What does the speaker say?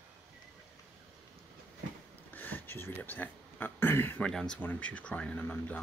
She was really upset. Went down this morning, she was crying in her mum's arms.